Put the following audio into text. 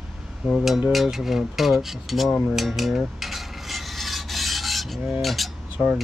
What we're going to do is we're going to put the thermometer in here. Yeah, it's hard.